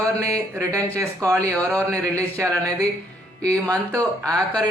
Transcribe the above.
ఎవరిని రిటైన్ చేసుకోవాలి, ఎవరెవరిని రిలీజ్ చేయాలనేది ఈ మంత్ ఆఖరి.